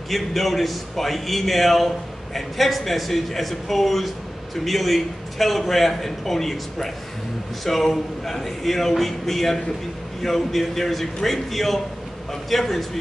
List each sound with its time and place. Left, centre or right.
0.1 s a man's voice: centre